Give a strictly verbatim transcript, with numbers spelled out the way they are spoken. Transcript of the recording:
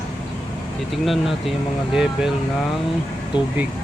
Titingnan natin yung mga level ng tubig.